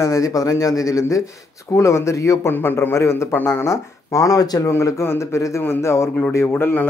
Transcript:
தேதி 15ஆம் தேதியிலேருந்து ஸ்கூலை வந்து ரீஓப்பன் பண்ணுற மாதிரி வந்து பண்ணாங்கன்னா மாணவ செல்வங்களுக்கும் வந்து பெரிதும் வந்து அவர்களுடைய உடல் நல.